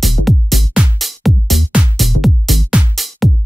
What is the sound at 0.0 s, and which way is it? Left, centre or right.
Music, centre.